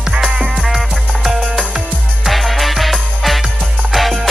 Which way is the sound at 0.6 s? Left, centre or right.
Centre.